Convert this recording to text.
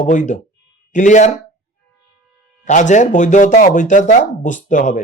অবৈধ। ক্লিয়ার? কাজের বৈধতা অবৈধতা বুঝতে হবে।